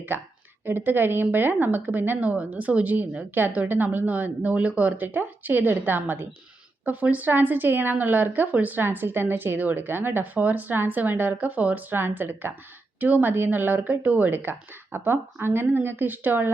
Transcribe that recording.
എടുത്ത് കഴിയുമ്പോൾ നമുക്ക് പിന്നെ സൂചിക്കകത്തോട്ട് നമ്മൾ നൂല് കോർത്തിട്ട് ചെയ്തെടുത്താൽ മതി. ഇപ്പോൾ ഫുൾ സ്ട്രാൻഡ്സ് ചെയ്യണമെന്നുള്ളവർക്ക് ഫുൾ സ്ട്രാൻഡ്സിൽ തന്നെ ചെയ്ത് കൊടുക്കാം കേട്ടോ. 4 സ്ട്രാൻഡ്സ് വേണ്ടവർക്ക് 4 സ്ട്രാൻഡ്സ് എടുക്കാം. 2 മതി എന്നുള്ളവർക്ക് 2 എടുക്കാം. അപ്പം അങ്ങനെ നിങ്ങൾക്ക് ഇഷ്ടമുള്ള.